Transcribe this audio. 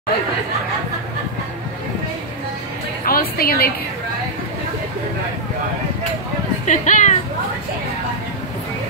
I was thinking they.